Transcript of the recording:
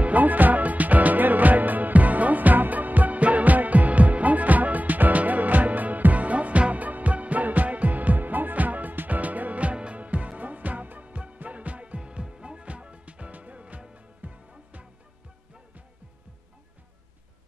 Don't stop, get it right. Don't stop, get it right. Don't stop, get it right. Don't stop, get it right. Don't stop, get it right. Don't stop, get it right. Don't stop, get it right. Don't stop.